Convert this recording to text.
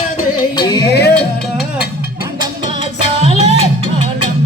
மங்கம்மா சாலை.